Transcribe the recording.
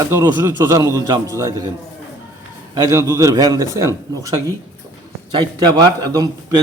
একদম রসুনের চোচার মতন চামচা। যাই দেখেন, এই যেন দুধের ভ্যান দেখছেন, নকশা কি, চারটা বাট একদম।